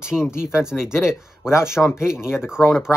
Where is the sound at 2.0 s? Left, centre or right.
Centre.